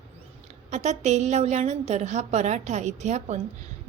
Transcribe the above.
आता तेल लावल्यानंतर हा पराठा इथे आपण